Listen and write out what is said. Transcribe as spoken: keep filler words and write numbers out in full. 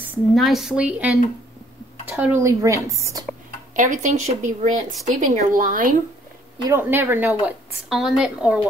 Nicely and totally rinsed. Everything should be rinsed, even your lime. You don't never know what's on it or